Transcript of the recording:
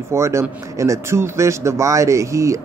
Before them, and the two fish divided he.